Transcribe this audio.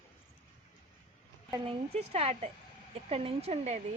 ఇక్కడ నుంచి స్టార్ట్, ఇక్కడ నుంచి ఉండేది.